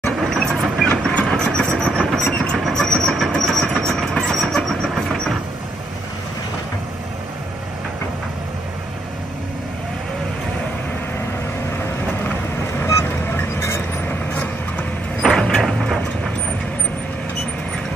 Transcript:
(no speech)